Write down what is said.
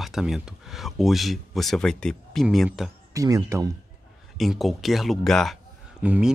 Apartamento. Hoje você vai ter pimenta, pimentão em qualquer lugar, no mini.